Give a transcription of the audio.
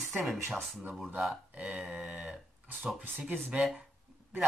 İstememiş aslında burada Stockfish 8 ve biraz